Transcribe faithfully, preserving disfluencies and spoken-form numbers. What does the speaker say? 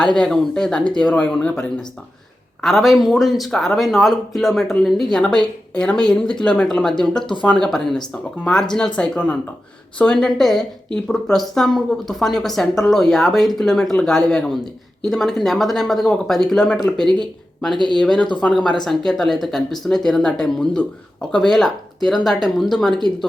వేగం ఉంటే దాన్ని తీవ్ర వాయుగుండంగా పరిగణిస్తాం. అరవై మూడు నుంచి అరవై నాలుగు కిలోమీటర్ల నుండి ఎనభై ఎనభై ఎనిమిది కిలోమీటర్ల మధ్య ఉంటే తుఫాన్గా పరిగణిస్తాం, ఒక మార్జినల్ సైక్లోన్ అంటాం. సో ఏంటంటే ఇప్పుడు ప్రస్తుతం తుఫాన్ యొక్క సెంటర్లో యాభై ఐదు కిలోమీటర్ల గాలి వేగం ఉంది. ఇది మనకి నెమ్మది నెమ్మదిగా ఒక పది కిలోమీటర్లు పెరిగి మనకి ఏవైనా తుఫాన్గా మారే సంకేతాలు అయితే కనిపిస్తున్నాయి తీరం దాటే ముందు. ఒకవేళ తీరం దాటే ముందు మనకి ఇది.